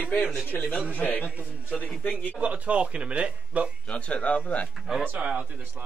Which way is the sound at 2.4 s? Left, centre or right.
Right.